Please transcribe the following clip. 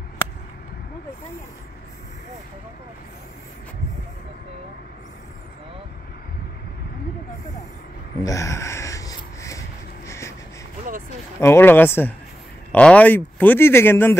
뭔가 이상해. 오, 잘 간 것 같은데. 잘 간 것 같아요. 올라갔어요. 올라갔어요. 아이, 버디 되겠는데.